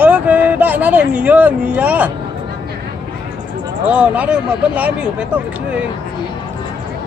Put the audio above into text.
Cái đại nó để nghỉ ơ, nghỉ á. Nó đây mà vẫn lái mình phải tốc chứ.